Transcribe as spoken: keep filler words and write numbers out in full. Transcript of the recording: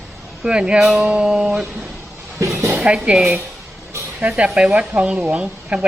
เพื่อนเขา ใช้เจ เขาจะไปวัดคลองหลวงทำ